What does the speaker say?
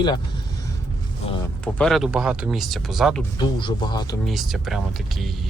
Попереду багато місця, позаду дуже багато місця, прямо такий.